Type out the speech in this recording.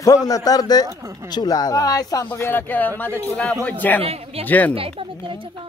Fue una tarde chulada. Ay, Sambo, viera que más de chulada voy lleno. Lleno.